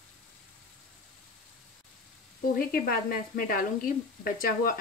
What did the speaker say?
पोहे के बाद मैं इसमें डालूंगी बचा हुआ